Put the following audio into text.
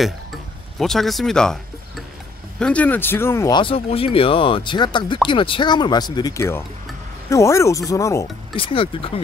네, 도착했습니다. 현재는 지금 와서 보시면 제가 딱 느끼는 체감을 말씀드릴게요. 이거 와 이래 어수선하노? 이 생각 들 겁니다.